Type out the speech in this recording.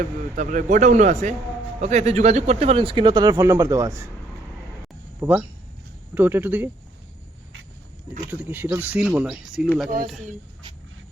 তারপরে গোডাউনও আছে। ওকে, এতে যোগাযোগ করতে পারেন, স্ক্রিনে তার ফোন নাম্বার দেওয়া আছে। বাবা, ওটা একটু দিকে, একটু দিকে। সেটা তো সিল মনে হয়, সিলও লাগে এটা।